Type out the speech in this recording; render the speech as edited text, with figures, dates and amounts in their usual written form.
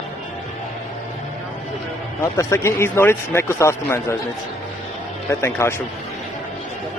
Հա, տեսեք, ինձ նորից մեկուսացնում են ձեզնից։ Հետ են քաշում։